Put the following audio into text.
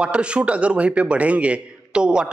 Water shoot अगर वहीं पे बढ़ेंगे तो वाटर।